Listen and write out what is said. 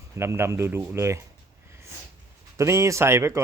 ดำๆดุๆเลย ตัวนี้ใส่ไปก่อน